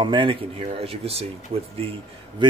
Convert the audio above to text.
Mannequin here, as you can see, with the